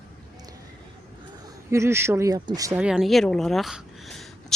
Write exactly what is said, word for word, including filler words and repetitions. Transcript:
Yürüyüş yolu yapmışlar yani yer olarak.